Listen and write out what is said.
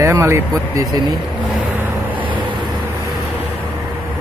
Saya meliput di sini.